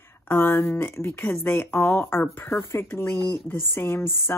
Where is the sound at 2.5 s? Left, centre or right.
Left.